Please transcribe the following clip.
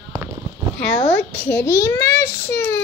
Hello Kitty Mission.